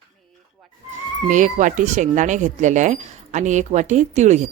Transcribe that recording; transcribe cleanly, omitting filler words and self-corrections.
मी एक वाटी शेंगदाणे घेतलेले आहे आणि एक वाटी तीळ घेतले.